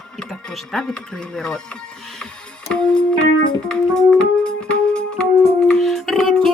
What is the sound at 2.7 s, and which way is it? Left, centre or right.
Music, centre.